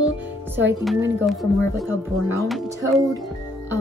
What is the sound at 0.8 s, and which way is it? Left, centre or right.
Speech, centre.